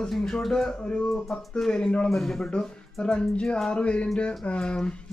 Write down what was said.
Sling shot ഒരു 10 വേരിയൻറ്റോളം പരിചയപ്പെട്ടു. ഒരു 5-6 വേരിയൻറ്റ്.